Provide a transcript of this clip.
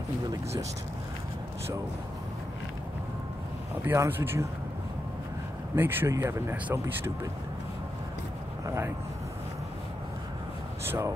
Really exist. So I'll be honest with you. Make sure you have a nest. Don't be stupid. All right. So.